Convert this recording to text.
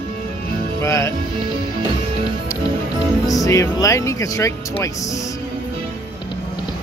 But let's see if lightning can strike twice.